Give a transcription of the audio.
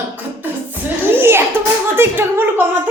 কি এত বড় কথা একটু বলো কমাতে।